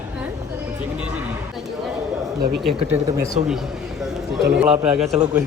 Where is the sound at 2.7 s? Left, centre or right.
Centre.